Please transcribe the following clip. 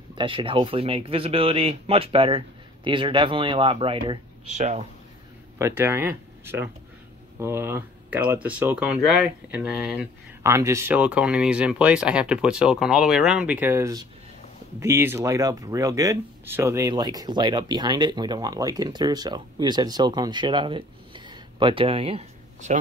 That should hopefully make visibility much better. These are definitely a lot brighter. So, but yeah, so we'll gotta let the silicone dry, and then I'm just siliconing these in place. I have to put silicone all the way around because these light up real good, so they like light up behind it, and we don't want light getting through, so we just had to silicone the shit out of it. But yeah, so.